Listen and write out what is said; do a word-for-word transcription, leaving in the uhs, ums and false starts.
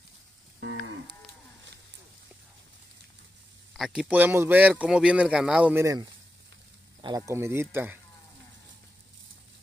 Aquí podemos ver cómo viene el ganado, miren, a la comidita.